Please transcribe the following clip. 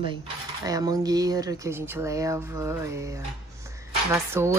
Aí a mangueira que a gente leva, vassoura.